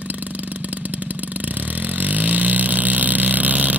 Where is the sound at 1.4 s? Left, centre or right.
Right.